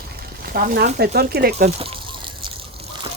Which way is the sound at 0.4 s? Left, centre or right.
Right.